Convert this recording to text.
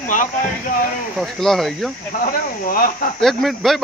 First class આવી ગયો. એક મિનિટ ભાઈ.